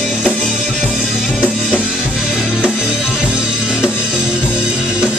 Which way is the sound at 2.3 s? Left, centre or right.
Centre.